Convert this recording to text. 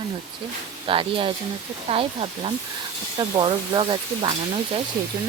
হচ্ছে, তারই আয়োজন হচ্ছে। তাই ভাবলাম একটা বড় ব্লগ আজকে বানানোই যায়, সেই জন্য।